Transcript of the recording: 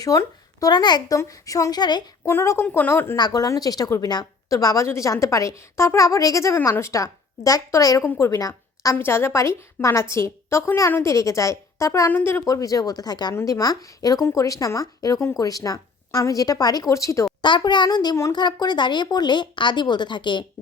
শোন, তোরা না একদম সংসারে কোনো রকম কোনো না গলানোর চেষ্টা করবি না। তোর বাবা যদি জানতে পারে তারপর আবার রেগে যাবে মানুষটা। দেখ, তোরা এরকম করবি না, আমি যা যা পারি বানাচ্ছি। তখনই আনন্দী রেগে যায়। তারপর আনন্দের উপর বিজয় বলতে থাকে, আনন্দী মা এরকম করিস না মা, এরকম করিস না, আমি যেটা পারি করছি তো। তারপরে আনন্দী মন খারাপ করে দাঁড়িয়ে পড়লে আদি বলতে থাকে।